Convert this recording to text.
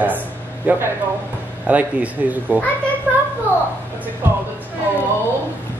Yep. Kind of go. I like these. These are cool. I like purple. What's it called? It's called.